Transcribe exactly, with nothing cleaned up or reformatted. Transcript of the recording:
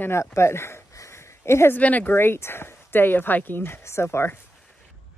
Up, but it has been a great day of hiking so far.